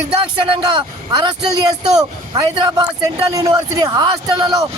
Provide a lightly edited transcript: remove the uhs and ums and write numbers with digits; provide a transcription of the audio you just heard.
నిర్దాక్షిణ్యంగా అరెస్టులు చేస్తూ హైదరాబాద్ సెంట్రల్ యూనివర్సిటీ హాస్టళ్లలో.